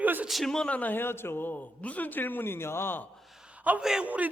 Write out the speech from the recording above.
여기서 질문 하나 해야죠. 무슨 질문이냐? 아, 왜 우리